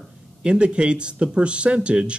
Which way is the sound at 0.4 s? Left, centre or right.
Right.